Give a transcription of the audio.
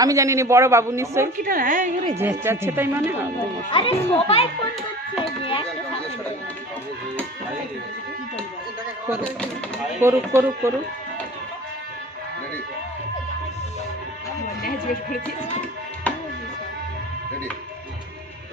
আমি জানি নি, বড় বাবু নিশ্চয়ই যাচ্ছে তাই মানে। আরে সবাই ফোন করছে যে একটা করুক করুক করুক করুক। রেডি।